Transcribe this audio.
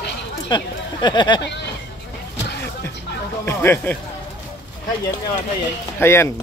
太严了，太严。太严。